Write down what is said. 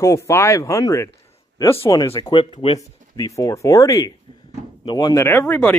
500. This one is equipped with the 440, the one that everybody